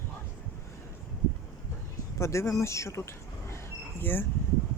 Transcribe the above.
Подивимось, що тут є.